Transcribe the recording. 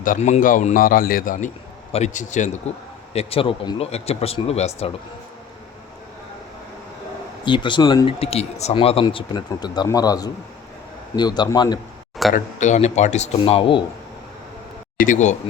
ధర్మంగా ఉన్నారా లేదా అని పరీక్షించేందుకు యక్ష రూపంలో యక్ష ప్రశ్నలు వేస్తాడు. ఈ ప్రశ్నలన్నింటికీ సమాధానం చెప్పినటువంటి ధర్మరాజు, నీవు ధర్మాన్ని కరెక్ట్గానే పాటిస్తున్నావు, ఇదిగో.